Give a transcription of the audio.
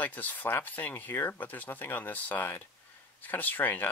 Like this flap thing here, but there's nothing on this side. It's kind of strange.